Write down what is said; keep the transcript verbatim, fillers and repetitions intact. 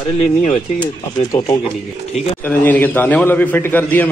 हमारे लिए नहीं है बच्चे, ये अपने तोतों के लिए, ठीक है। चलें जी, इनके दाने वाला भी फिट कर दिया।